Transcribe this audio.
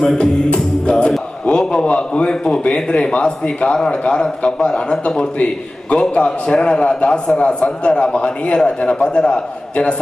ಓಬವ್ವ, ಕುವೆಂಪು, ಬೇಂದ್ರೆ, ಮಾಸ್ತಿ, ಕಾರಾಡ್, ಕಾರಂತ್, ಕಂಬಾರ್, ಅನಂತಮೂರ್ತಿ, ಗೋಕಾಕ್, ಶರಣರ, ದಾಸರ, ಸಂತರ, ಮಹನೀಯರ, ಜನಪದರ, ಜನ.